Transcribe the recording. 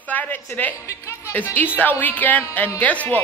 Excited today. It's Easter weekend, and guess what?